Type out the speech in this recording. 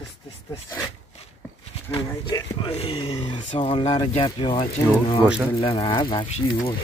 Tis, tis, tis. Sog'inlari gap yo'q ekan. Yo'q, boshqa. Ha, вообще yo'q.